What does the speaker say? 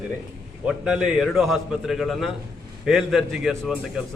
ಒಟ್ಟಿನಲ್ಲಿ ಎರಡು ಆಸ್ಪತ್ರೆಗಳನ್ನು ಮೇಲ್ದರ್ಜೆಗೇರಿಸುವಂಥ ಕೆಲಸ.